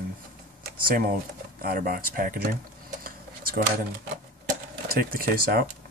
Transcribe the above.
Same old OtterBox packaging. Let's go ahead and take the case out.